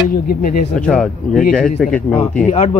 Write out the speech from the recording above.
जो गिफ्ट में दे सकते। अच्छा, ये जहेज पैकेज में होती है। ये 8।